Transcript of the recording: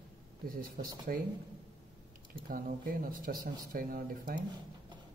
This is for strain. Click on OK. Now stress and strain are defined.